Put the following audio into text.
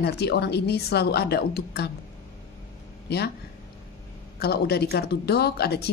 Energi orang ini selalu ada untuk kamu. Ya. Kalau udah di kartu dog, ada.